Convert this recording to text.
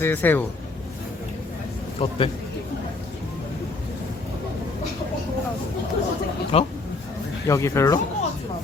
새우 어때? 어? 여기 별로?